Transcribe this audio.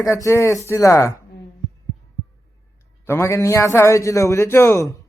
কাছে এসছিলা, তোমাকে নিয়ে আসা হয়েছিল, বুঝেছো?